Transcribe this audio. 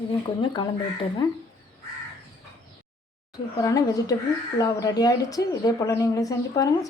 இதையும் கொஞ்சம் கலந்து விட்டுறேன். சூப்பரான வெஜிடபிள் புலாவ் ரெடி ஆகிடுச்சு. இதே போல் நீங்களும் செஞ்சு பாருங்கள்.